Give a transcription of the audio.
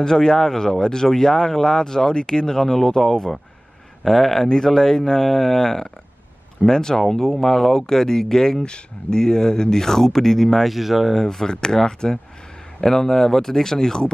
Het is al jaren zo. Hè? Het is al jaren laten ze al die kinderen aan hun lot over. Hè? En niet alleen mensenhandel, maar ook die gangs, die groepen die die meisjes verkrachten. En dan wordt er niks aan die groepen.